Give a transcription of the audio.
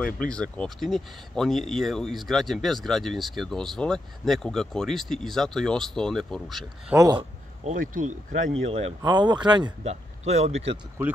Je blizak opštini, on je izgrađen bez građevinske dozvole, neko ga koristi i zato je ostao neporušen. Ovo? Ovaj tu krajnji levo. A ovo krajnje? Da, to je objekat koliko